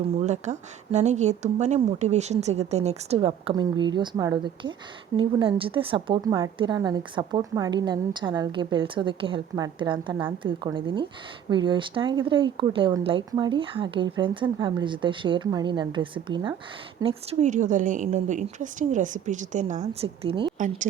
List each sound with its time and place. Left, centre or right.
0.2 s speech: right